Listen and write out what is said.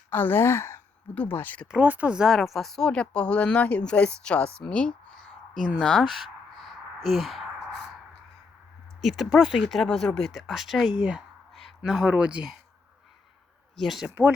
Але буду бачити, просто зараз фасоля поглинає весь час мій і наш, і просто її треба зробити. А ще є на городі, є ще поле.